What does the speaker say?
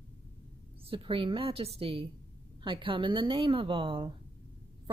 Supreme Majesty, I come in the name of all.